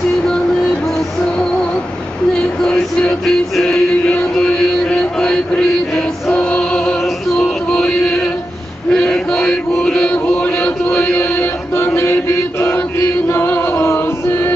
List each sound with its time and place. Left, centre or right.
2.6 s music: centre
8.9 s chant: centre
10.4 s chant: centre
11.1 s mantra: left
13.3 s music: left